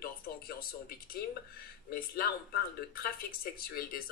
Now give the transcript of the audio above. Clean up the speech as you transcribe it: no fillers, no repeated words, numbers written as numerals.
D'enfants qui en sont victimes, mais là on parle de trafic sexuel des